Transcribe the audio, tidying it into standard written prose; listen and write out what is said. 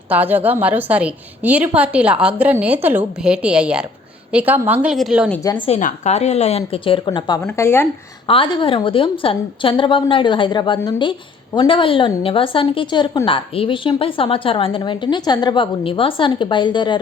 తాజాగా మరోసారి ఇరు పార్టీల అగ్రనేతలు భేటీ అయ్యారు. ఇక మంగళగిరిలోని జనసేన కార్యాలయానికి చేరుకున్న పవన్ కళ్యాణ్ ఆదివారం ఉదయం చంద్రబాబు నాయుడు హైదరాబాద్ నుండి ఉండవల్లిలోని నివాసానికి చేరుకున్నారు. ఈ విషయంపై సమాచారం అందిన వెంటనే చంద్రబాబు నివాసానికి బయలుదేరారు.